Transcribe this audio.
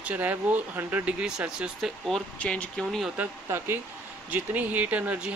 है वो 100 degree Celsius से और चेंज क्यों नहीं होता, ताकि जितनी हीट एनर्जी।